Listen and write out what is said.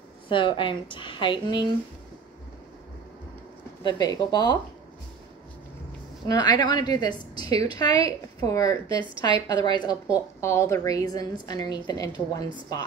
So I'm tightening the Bagle ball. Now I don't want to do this too tight for this type, otherwise I'll pull all the raisins underneath and into one spot.